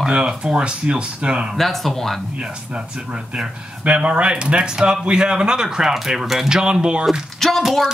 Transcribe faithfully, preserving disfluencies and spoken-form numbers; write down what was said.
The Forest Seal Stone. That's the one. Yes, that's it right there. Bam, all right. Next up, we have another crowd favorite, Ben, John Borg. John Borg!